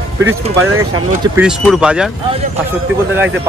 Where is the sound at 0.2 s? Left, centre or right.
Right.